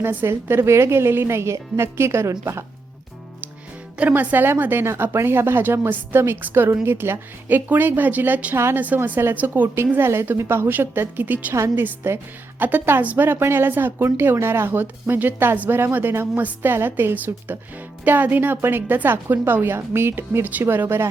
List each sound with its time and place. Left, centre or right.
0.0 s a woman's voice: right
4.1 s a woman's voice: right
9.9 s a woman's voice: right